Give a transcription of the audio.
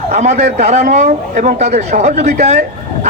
আমাদের দাঁড়ানো এবং তাদের সহযোগিতায়।